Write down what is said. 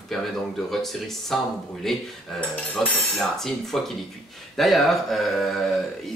Permet donc de retirer sans vous brûler votre poulet entier une fois qu'il est cuit. D'ailleurs,